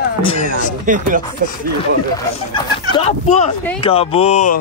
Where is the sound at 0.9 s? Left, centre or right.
Right.